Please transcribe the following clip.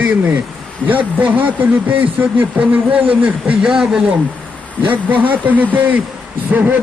Як багато людей сьогодні поневолених дияволом, як багато людей сьогодні.